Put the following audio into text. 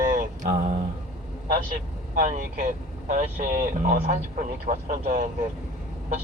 아, 5시 반 이렇게 5시 40분 이렇게 맞추는 줄 알았는데.